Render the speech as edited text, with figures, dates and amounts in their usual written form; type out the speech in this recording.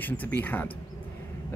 To be had.